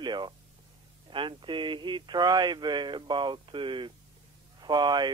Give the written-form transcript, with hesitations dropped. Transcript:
Luleå, and he drive about 5.